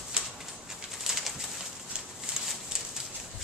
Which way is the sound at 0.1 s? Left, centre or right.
Centre.